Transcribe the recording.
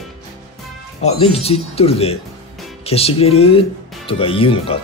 あ、電気ついとるで消してくれるとか言うのか。